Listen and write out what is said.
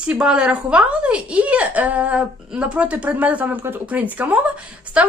Всі бали рахували і напроти предмету, там, наприклад, українська мова, ставили.